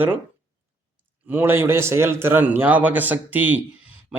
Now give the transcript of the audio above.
மூளையுடைய செயல்திறன், ஞாபக சக்தி.